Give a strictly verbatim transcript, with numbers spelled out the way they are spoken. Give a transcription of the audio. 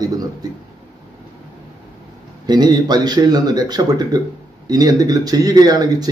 നിർത്തി. ഇനി ഈ പലിശയിൽ നിന്ന് രക്ഷപ്പെട്ടിട്ട് ഇനി എന്തെങ്കിലും ചെയ്യുകയാണെങ്കിൽ.